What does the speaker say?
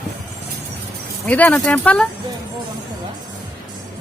ಇದೇನ ಟೆಂಪಲ್?